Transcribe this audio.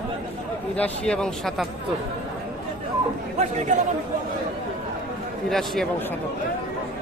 83 এবং 77, 83 এবং 77।